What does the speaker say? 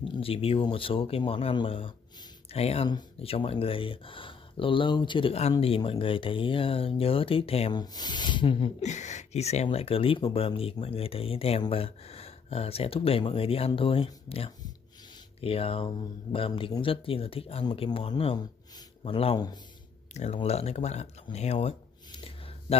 Review một số cái món ăn mà hay ăn để cho mọi người lâu lâu chưa được ăn thì mọi người thấy nhớ, thấy thèm. Khi xem lại clip của Bờm thì mọi người thấy thèm và sẽ thúc đẩy mọi người đi ăn thôi nha. Thì Bờm thì cũng rất là thích ăn một cái món lòng lợn đấy các bạn ạ, lòng heo ấy.